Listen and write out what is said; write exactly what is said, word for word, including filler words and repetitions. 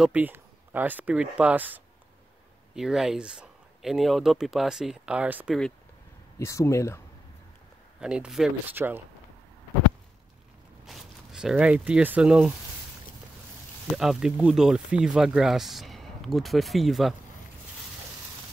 Duppy or spirit pass, it rise. Anyhow duppy pass or spirit is smell, and it's very strong. So right here, so now you have the good old fever grass, good for fever.